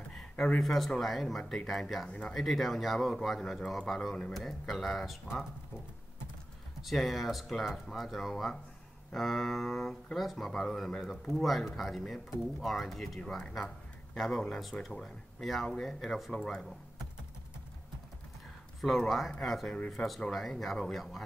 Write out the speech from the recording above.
အဲ refresh လုပ်လိုက်ရင်ဒီမှာ date time ပြပြီနော်။အဲ့ date time ကိုညာဘက်ကိုတွားကျွန်တော်ကဘာလုပ်နေမလဲ class မှာဟုတ် CIS class မှာကျွန်တော်ကclass မှာဘာလို့နေမလဲဆို pull right လို့ထားကြည့်မယ်။ Pull right right နော်။ညာဘက်ကိုလှမ်းဆွဲထုတ်လိုက်မယ်မရဘူးလေ။အဲ့တော့ float right ပေါ့။ Float right အဲ့ဒါဆိုရင် refresh လုပ်လိုက်ရင်ညာဘက်ကိုရောက်သွား။